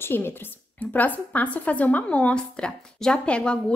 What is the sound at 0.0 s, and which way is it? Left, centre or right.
Speech, left.